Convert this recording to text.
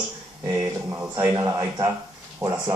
como la dulzaina, la gaita o la flauta.